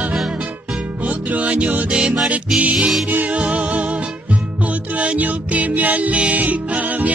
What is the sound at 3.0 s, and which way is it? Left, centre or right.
Music, right.